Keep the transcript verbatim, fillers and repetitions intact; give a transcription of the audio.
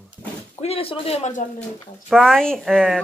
Quindi nessuno deve mangiarle in casa. Poi eh,